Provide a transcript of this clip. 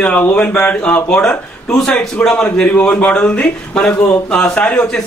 Woven border, two sides కూడా మనకు zari oven border ఉంది. మనకు శారీ వచ్చేసి.